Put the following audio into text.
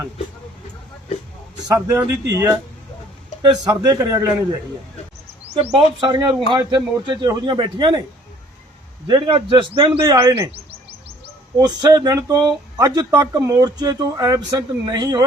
سردیاں دی دھی ہے تے سردے گھرے اگلیاں نے ویاہی ہے۔ تے بہت ساریاں روحاں ایتھے مورچے چ ایہو جیہیاں بیٹھیاں نیں، جیہڑیاں جس دن دے آئے نیں، اسے دن توں اج تک مورچے چوں ایبسنٹ نہیں ہوئے۔